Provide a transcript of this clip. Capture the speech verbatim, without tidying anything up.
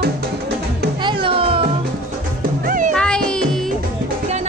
Hello, hi.